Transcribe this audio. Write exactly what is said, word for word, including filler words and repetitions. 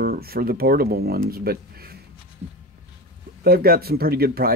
For the portable ones, but they've got some pretty good prices.